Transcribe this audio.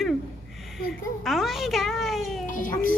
Oh my god.